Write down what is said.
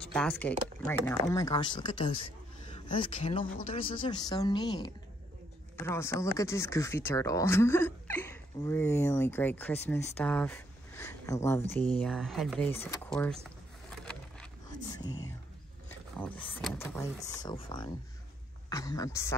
Basket right now. Oh my gosh, look at those. Are those candle holders? Those are so neat. But also look at this goofy turtle. Really great Christmas stuff. I love the head vase, of course. Let's see. All the Santa lights, so fun. I'm obsessed.